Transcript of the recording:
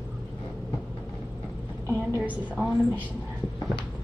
Anders is on a mission.